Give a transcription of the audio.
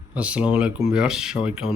আসসালামু আলাইকুম ভিউয়ার্স, সবাই কেমন?